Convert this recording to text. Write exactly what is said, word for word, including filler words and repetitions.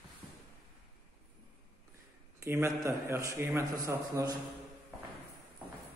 Qiymət də yaxşı qiymətə satılır.